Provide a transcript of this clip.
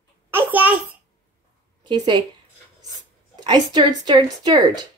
Okay, say, I stirred, stirred, stirred.